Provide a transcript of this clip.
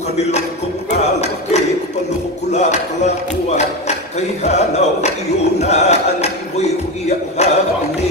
Kani loko koʻu aloha ke kupa noho kula ka lāua. Kai hānau hoʻi o nā aliʻi, waiho ʻia ʻo Hawaiʻi nei.